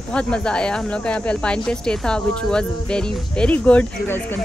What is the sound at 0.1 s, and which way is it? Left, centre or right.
Speech, centre.